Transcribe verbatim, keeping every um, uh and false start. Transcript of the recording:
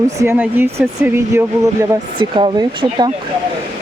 Друзі, я надіюся, це відео було для вас цікаве. Якщо так,